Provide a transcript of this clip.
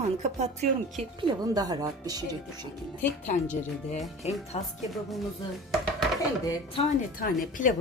Kapatıyorum ki pilavım daha rahat pişecek bu şekilde. Tek tencerede hem tas kebabımızı hem de tane tane pilavı.